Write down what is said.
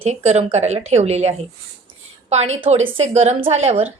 इथे गरम करायला ठेवलेले आहे. पाणी थोडेसे गरम झाल्यावर.